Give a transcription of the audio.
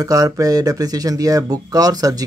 प्रकार पे डेप्रिसिएशन दिया है, बुक का और सर्जिकल।